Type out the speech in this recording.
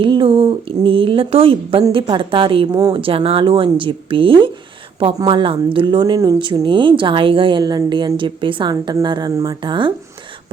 నీళ్ళతో ఇబ్బంది పడతారేమో జనాలు అని చెప్పి పాపం వాళ్ళు అందులోనే నుంచుని జాయిగా వెళ్ళండి అని చెప్పేసి అంటున్నారనమాట.